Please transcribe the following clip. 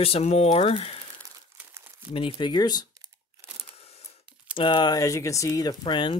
Here's some more minifigures. As you can see, the friends.